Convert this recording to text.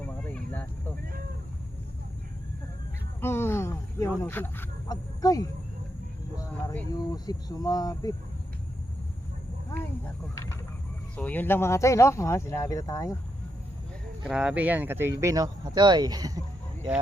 Mga toy, last to. Yun, no, sila. Agay! Diyos Mariusip, sumabit. Ay, nako. So, yun lang mga toy, no? Mga sinabi na tayo. Grabe yan, Katoy B, no? Katoy.